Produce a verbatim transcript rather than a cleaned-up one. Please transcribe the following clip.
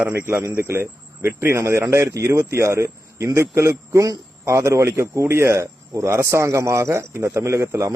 ஆரம்பிக்கலாம் இந்துக்களே. வெற்றி நமது. இரண்டாயிரத்தி இருபத்தி ஆறு இந்துக்களுக்கும் ஆதரவு அளிக்கக்கூடிய ஒரு அரசாங்கமாக இந்த தமிழகத்தில்.